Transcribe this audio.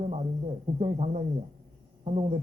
말인데 국정이 장난이냐. 한동훈.